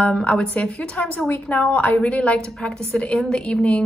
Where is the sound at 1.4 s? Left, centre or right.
Left.